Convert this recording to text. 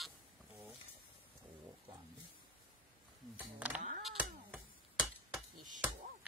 О, камень. Вау. Еще?